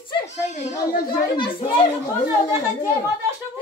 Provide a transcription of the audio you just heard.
چه خیلی.